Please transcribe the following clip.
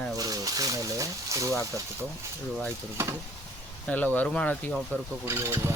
ஒரு சூழ்நிலையை உருவாக்கிறதுக்கும் இது வாய்ப்பு இருக்குது. நல்ல வருமானத்தையும் பெருக்கக்கூடிய ஒரு.